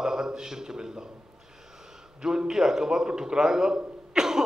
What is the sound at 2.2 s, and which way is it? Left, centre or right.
A man's voice, right.